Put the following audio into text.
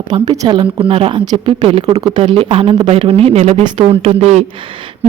పంపించాలనుకున్నారా అని చెప్పి పెళ్లికొడుకు తల్లి ఆనంద భైరవిని నిలదీస్తూ ఉంటుంది.